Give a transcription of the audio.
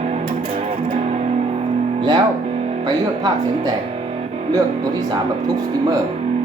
แล้วไปเลือกภาคเสียงแตก เลือกตัวที่ 3 แบบ Tube Screamer